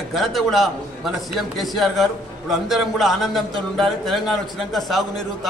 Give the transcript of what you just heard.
ఘనత కూడా మన సీఎం కేసీఆర్ గారు. ఇప్పుడు అందరం కూడా ఆనందంతో ఉండాలి. తెలంగాణ వచ్చినాక సాగునీరు.